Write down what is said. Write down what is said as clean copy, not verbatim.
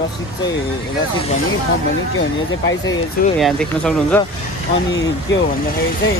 रसिद चाहिँ, रसिद भने फर्म भने के भने यो चाहिँ पाइसकेको छु, यहाँ देख्न सक्नुहुन्छ। अनि के हो भन्दाखेरि चाहिँ।